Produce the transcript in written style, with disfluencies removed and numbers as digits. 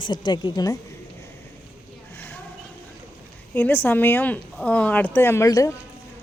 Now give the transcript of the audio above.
സെറ്റാക്കിക്കണ്. ഇനി സമയം അടുത്ത നമ്മളുടെ.